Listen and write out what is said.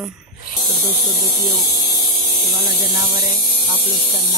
तो दोस्तों देखिए ये वाला जानवर है, आप लोग इसका।